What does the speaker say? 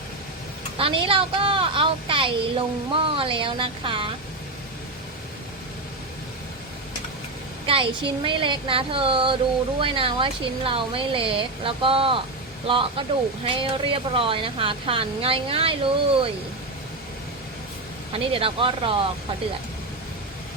ตอนนี้เราก็เอาไก่ลงหม้อแล้วนะคะ ไก่ชิ้นไม่เล็กนะ เธอดูด้วยนะว่าชิ้นเราไม่เล็ก แล้วก็เลาะกระดูกให้เรียบร้อยนะคะ ทานง่ายๆเลย คราวนี้เดี๋ยวเราก็รอเขาเดือด